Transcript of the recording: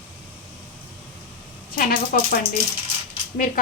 శనగపప్పు అండి. మీరు.